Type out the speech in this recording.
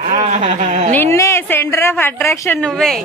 నిన్నే centre of attraction నువ్వే.